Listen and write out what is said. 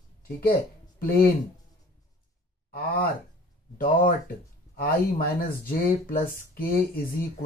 ठीक है, plane r dot I minus j plus k is equal.